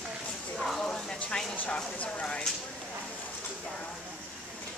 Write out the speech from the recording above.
And the China shop has arrived.